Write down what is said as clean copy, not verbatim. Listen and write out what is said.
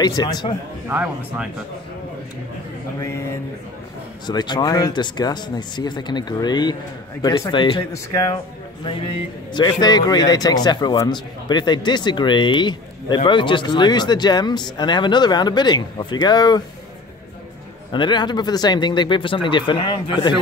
It. Sniper? I want the sniper. I mean, So they try and discuss and they see if they can agree. But if I guess I could take the scout, maybe. So if they agree, they take separate ones. But if they disagree, they both just lose the gems and they have another round of bidding. Off you go. And they don't have to bid for the same thing, they bid for something different. But they